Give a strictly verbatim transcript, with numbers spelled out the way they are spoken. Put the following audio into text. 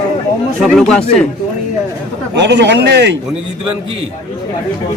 সব লোক আসছে। উনি জিতবেন কি?